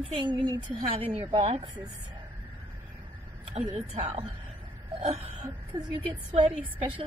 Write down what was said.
Thing you need to have in your box is a little towel, because you get sweaty, especially.